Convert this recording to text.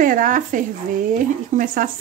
Esperar ferver e começar a